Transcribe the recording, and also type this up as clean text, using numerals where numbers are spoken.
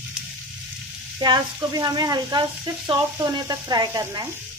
प्याज को भी हमें हल्का सिर्फ सॉफ्ट होने तक फ्राई करना है।